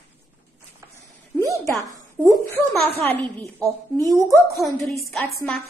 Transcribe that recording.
მინდა უფრო მაღალი ვიყო, მიუგო ქონდრის კაცმა.